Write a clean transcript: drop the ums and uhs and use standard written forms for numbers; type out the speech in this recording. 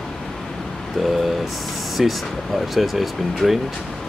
The cyst or abscess has been drained.